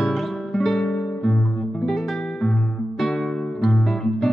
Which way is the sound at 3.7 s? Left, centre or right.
Centre.